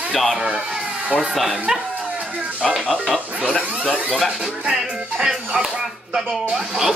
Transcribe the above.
Daughter or son. Up, up, up, slow down, slow, go back. 10 tens across the board.